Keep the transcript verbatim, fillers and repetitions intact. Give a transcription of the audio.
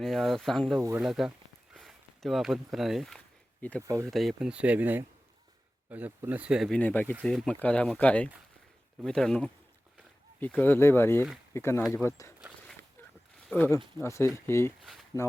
आणि चांगलं उघडला का तेव्हा आपण करणार आहे. इथं पाहू शकता, हे पण सोयाबीन आहे, पूर्ण सोयाबीन आहे. बाकीचे मका, हा मका आहे. तर मित्रांनो, पिकं लय भारी आहे. पिकांना अजिबात असे हे नाव.